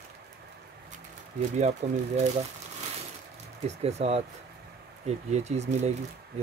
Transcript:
ये भी आपको मिल जाएगा। इसके साथ एक ये चीज़ मिलेगी। ये।